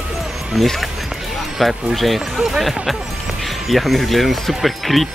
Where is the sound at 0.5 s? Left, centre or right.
Centre.